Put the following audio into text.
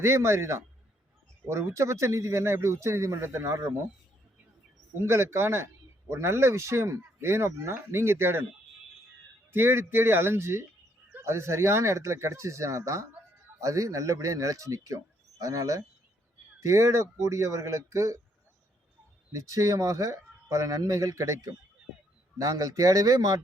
அதே மாதிரி தான் ஒரு உச்சபட்ச நீதி வேணால் எப்படி உச்ச நீதிமன்றத்தை நாடுறோமோ, உங்களுக்கான ஒரு நல்ல விஷயம் வேணும் அப்படின்னா நீங்கள் தேடணும். தேடி தேடி அலைஞ்சு அது சரியான இடத்துல கிடச்சிச்சுன்னா தான் அது நல்லபடியாக நிலச்சி நிற்கும். அதனால் தேடக்கூடியவர்களுக்கு நிச்சயமாக பல நன்மைகள் கிடைக்கும். நாங்கள் தேடவே மாட்டோம்.